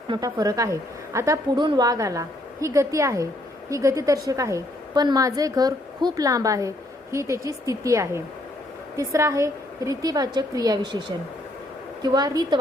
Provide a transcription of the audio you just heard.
मोठा फरक आहे. आता पुढून वाघ आला, ही गती आहे, ही गतिदर्शक आहे. पण माझे घर खूप लांब आहे, ही त्याची स्थिती आहे. तिसरा आहे रीतिवाचक क्रियाविशेषण किंवा.